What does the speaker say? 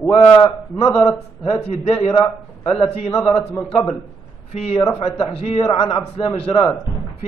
ونظرت هذه الدائرة التي نظرت من قبل في رفع التحجير عن عبد السلام الجراد في.